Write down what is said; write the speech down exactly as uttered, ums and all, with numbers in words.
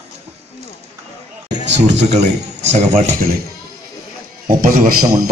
സുഹൃത്തുക്കളെ, സഹപാഠികളെ, മുപ്പത് വർഷം മുൻപ്.